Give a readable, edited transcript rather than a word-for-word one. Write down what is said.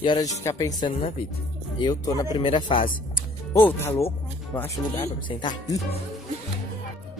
E hora de ficar pensando na vida. Eu tô na primeira fase. Ô, tá louco? Não acho lugar pra me sentar.